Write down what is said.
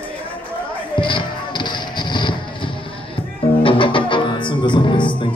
This one goes like this. Thank